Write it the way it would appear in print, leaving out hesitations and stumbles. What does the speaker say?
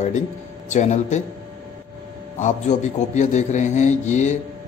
Wedding channel पे। आप जो अभी कॉपियाँ देख रहे हैं ये